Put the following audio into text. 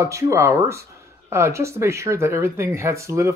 2 hours, just to make sure that everything had solidified.